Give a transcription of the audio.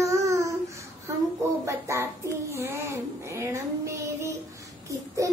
हमको बताती हैं मैडम मेरी कितनी।